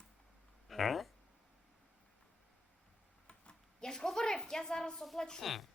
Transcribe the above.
Я ж говорив, я зараз оплачу.